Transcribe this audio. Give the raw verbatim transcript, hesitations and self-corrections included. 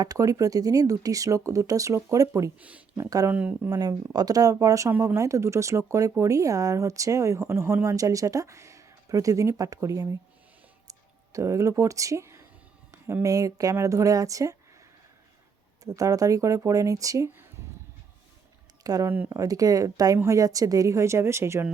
পাঠ করি প্রতিদিনই দুটি শ্লোক, দুটো শ্লোক করে পড়ি, কারণ মানে অতটা পড়া সম্ভব নয়, তো দুটো শ্লোক করে পড়ি। আর হচ্ছে ওই হনুমান চালিসাটা প্রতিদিনই পাঠ করি আমি। তো এগুলো পড়ছি, মেয়ে ক্যামেরা ধরে আছে, তো তাড়াতাড়ি করে পড়ে নিচ্ছি, কারণ ওইদিকে টাইম হয়ে যাচ্ছে, দেরি হয়ে যাবে সেই জন্য।